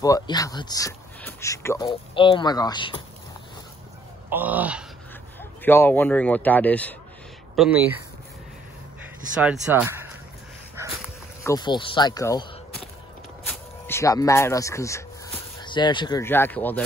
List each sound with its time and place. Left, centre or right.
0.0 s speech: centre
4.3 s speech: centre
5.4 s speech: centre
9.4 s speech: centre
11.4 s speech: centre
13.5 s speech: centre